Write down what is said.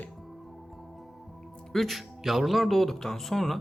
3. Yavrular doğduktan sonra